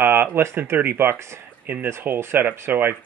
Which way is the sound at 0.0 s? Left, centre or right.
Right.